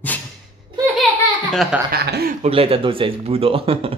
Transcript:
Poglejte, kdo se je zbudil.